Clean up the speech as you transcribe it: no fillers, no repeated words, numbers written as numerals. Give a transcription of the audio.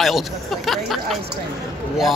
Looks like regular ice cream. Wow.